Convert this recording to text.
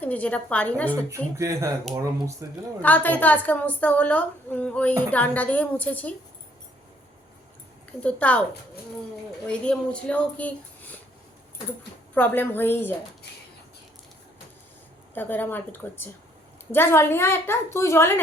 কিন্তু যেটা পারি না সত্যি। ঝুঁকে, হ্যাঁ, ঘরে মুছতে গেলে তাড়াতাড়ি তো আজকে মুছতে হলো, ওই ডান্ডা দিয়ে মুছেছি, কিন্তু তাও ওই দিয়ে মুছলেও কি একটু প্রবলেম হয়েই যায়। তারপর এরা মারপিট করছে। যা জল নিয়ে আয় একটা, তুই জল এনে।